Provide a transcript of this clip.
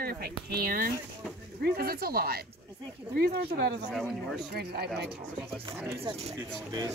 If I can, because it's a lot. The reason aren't so bad is I granted I have my.